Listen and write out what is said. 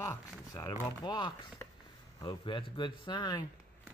Box inside of a box. Hope that's a good sign.